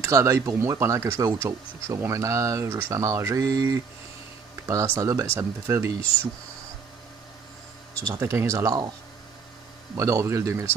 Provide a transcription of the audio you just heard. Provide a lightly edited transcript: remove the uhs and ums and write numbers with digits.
Travaille pour moi pendant que je fais autre chose. Je fais mon ménage, je fais manger. Puis pendant ce temps-là, ben, ça me fait faire des sous. 75 $. Mois d'avril 2016.